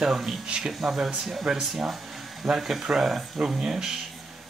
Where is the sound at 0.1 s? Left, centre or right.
Centre.